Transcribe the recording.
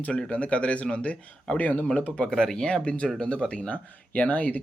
சொல்லிட்டு வந்து கதிரேசன் வந்து அப்படியே வந்து மழுப்ப பார்க்குறாரு. ஏன் அப்படின்னு சொல்லிட்டு வந்து பார்த்தீங்கன்னா, ஏன்னா இது.